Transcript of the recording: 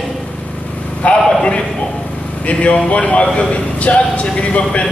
Hapa tulipo ni miongoni mwa vyuo vichache vilivyo.